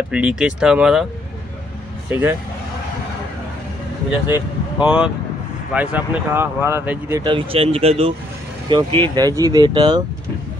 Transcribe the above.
Leakage था हमारा, ठीक है, वजह से। और भाई साहब ने कहा हमारा रेजिडेटर भी चेंज कर दो, क्योंकि रेजिडेटर।